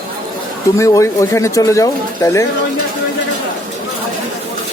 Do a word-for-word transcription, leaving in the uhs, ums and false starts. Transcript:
তুমি ওই ওইখানে চলে যাও তাহলে।